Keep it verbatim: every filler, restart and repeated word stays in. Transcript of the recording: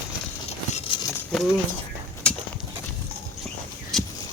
ఇప్పుడు.